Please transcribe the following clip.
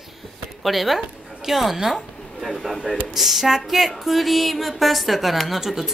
これは今日の鮭クリームパスタからのちょっと。